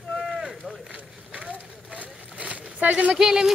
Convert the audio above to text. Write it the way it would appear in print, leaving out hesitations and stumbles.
Sergeant McCain, let me